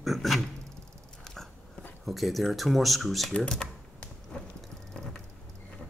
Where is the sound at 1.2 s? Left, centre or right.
Centre.